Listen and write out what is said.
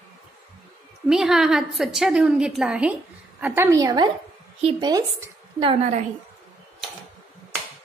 मी हा हात स्वच्छ धुवून घेतला आहे. आता मी यावर ही पेस्ट लावणार आहे.